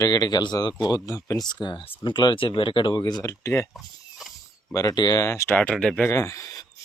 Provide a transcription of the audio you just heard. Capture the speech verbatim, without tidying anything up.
ಬೇರೆ ಕಡೆ ಕೆಲಸ ಅದಕ್ಕೆ ಹೋದ್ ಪಿನ್ಸ್ ಸ್ಪ್ರಿಂಕ್ಲರ್ ಹಚ್ಚಿ ಬೇರೆ ಕಡೆ ಹೋಗಿದ್ದಟ್ಟಿಗೆ ಬರೋಟ್ಟಿಗೆ ಸ್ಟಾರ್ಟರ್ ಡಬ್ಬ್ಯಾಗ.